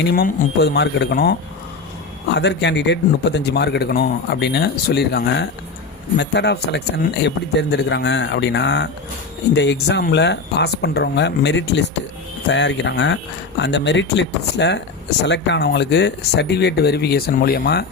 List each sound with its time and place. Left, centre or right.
0.1 s speech: left